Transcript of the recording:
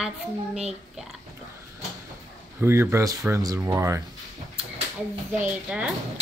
That's makeup. Who are your best friends and why? Zeta.